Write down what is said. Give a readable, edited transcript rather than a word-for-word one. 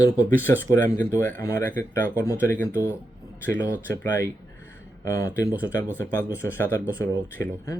উপর বিশ্বাস করে আমি কিন্তু আমার এক একটা কর্মচারী কিন্তু ছিল হচ্ছে প্রায় 3 বছর, 4 বছর, 5 বছর, 7-8 বছরও ছিল। হ্যাঁ।